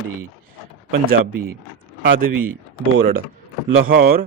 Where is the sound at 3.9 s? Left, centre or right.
Right.